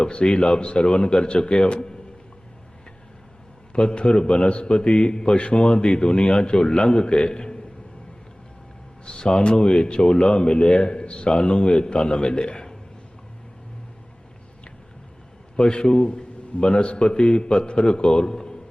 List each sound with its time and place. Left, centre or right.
0.3 s speech: left
3.7 s a man's voice: left
9.0 s speech: left
15.5 s speech: left